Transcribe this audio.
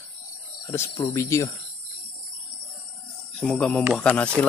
Ada 10 biji. Semoga membuahkan hasil.